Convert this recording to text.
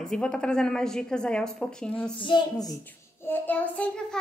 E vou estar trazendo mais dicas aí aos pouquinhos Gente, no vídeo. Eu sempre